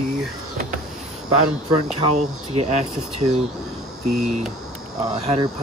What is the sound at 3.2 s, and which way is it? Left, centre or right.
Speech, centre.